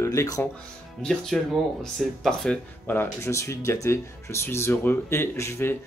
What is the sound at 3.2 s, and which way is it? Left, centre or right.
Speech, left.